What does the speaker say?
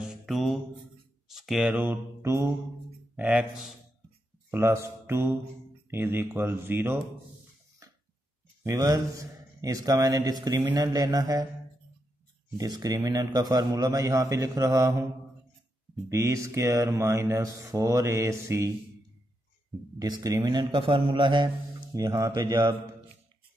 2 square root 2 x plus 2 is equal 0। Viewers, इसका मैंने discriminant लेना है। डिस्क्रिमिनेंट का फार्मूला मैं यहाँ पे लिख रहा हूँ, b square minus 4ac discriminant का फार्मूला है। यहाँ पे जब।